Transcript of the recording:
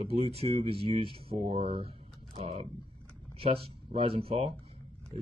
The blue tube is used for chest rise and fall.